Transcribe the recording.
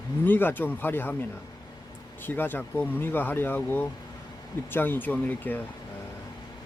무늬가 좀 화려하면은 키가 작고 무늬가 화려하고 잎장이 좀 이렇게.